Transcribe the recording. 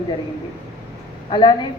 జరిగింది. అలానే.